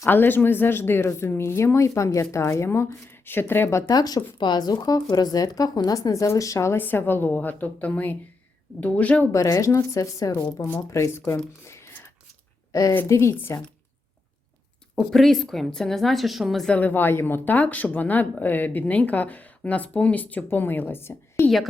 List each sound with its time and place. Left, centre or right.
0.0 s speech: left
3.9 s speech: left
6.7 s a woman's voice: left
9.6 s speech: left
11.6 s a sound: left
12.7 s speech: left
14.9 s a woman's voice: centre
16.6 s a woman's voice: centre